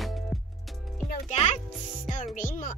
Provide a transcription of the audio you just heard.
No, that's a rainbow.